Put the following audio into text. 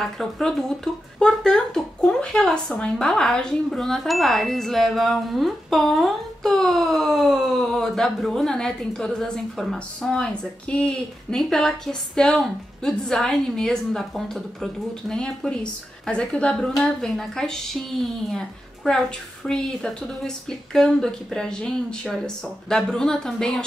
Lacra o produto. Portanto, com relação à embalagem, Bruna Tavares leva um ponto da Bruna, né? Tem todas as informações aqui, nem pela questão do design mesmo da ponta do produto, nem é por isso. Mas é que o da Bruna vem na caixinha, cruelty free, tá tudo explicando aqui pra gente, olha só. Da Bruna também eu